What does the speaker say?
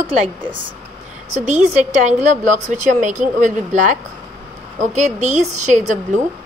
Look like this. So these rectangular blocks which you are making will be black. Okay, these shades of blue.